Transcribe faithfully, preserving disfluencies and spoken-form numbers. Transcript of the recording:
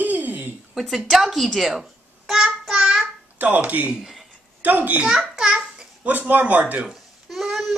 What's a doggy do? Doggy. Doggy. What's Marmar do? Mama.